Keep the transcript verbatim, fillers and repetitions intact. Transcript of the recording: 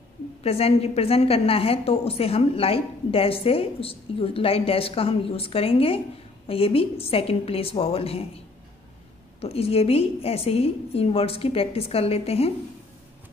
Present represent करना है तो उसे हम लाइट डैश से उस लाइट डैश का हम यूज़ करेंगे और ये भी second place vowel है। तो ये भी ऐसे ही इन वर्ड्स की प्रैक्टिस कर लेते हैं।